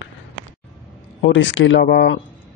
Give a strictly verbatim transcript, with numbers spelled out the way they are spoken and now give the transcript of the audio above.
और इसके अलावा।